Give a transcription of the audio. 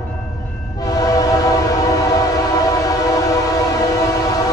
(no speech)